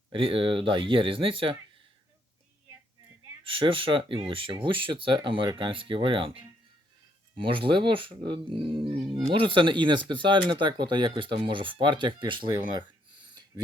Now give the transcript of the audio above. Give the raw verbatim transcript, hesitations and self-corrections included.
Рі- е, да, є різниця. Ширша і вужча. Вужча — це американський варіант. Можливо ж, м, може, це не- і не спеціально так, от, а якось там, може, в партіях пішли у них.